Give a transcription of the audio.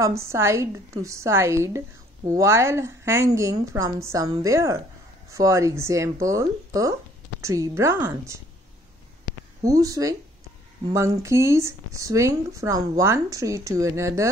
From side to side while hanging from somewhere. For example, a tree branch. Who swing? Monkeys swing from one tree to another.